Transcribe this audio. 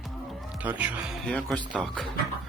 Так що якось так.